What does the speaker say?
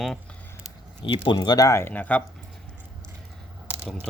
ญี่ปุ่นก็ได้นะครับ ชม